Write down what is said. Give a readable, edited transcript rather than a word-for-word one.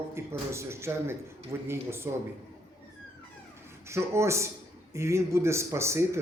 І первосвященник в одній особі. Що ось і він буде Спасителем.